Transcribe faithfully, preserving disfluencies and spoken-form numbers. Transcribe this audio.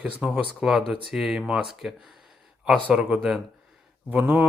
Захисного складу цієї маски А сорок один. Воно